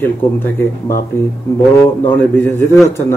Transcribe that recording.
কম থাকে বা আপনি বড় ধরনের বিজনেস যেতে যাচ্ছেন না।